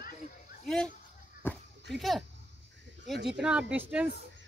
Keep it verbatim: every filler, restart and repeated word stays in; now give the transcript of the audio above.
ये ठीक है, ये जितना आप डिस्टेंस।